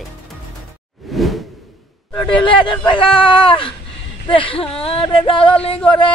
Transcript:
রুটি লেগে গেছে গা। রে দালালি করে।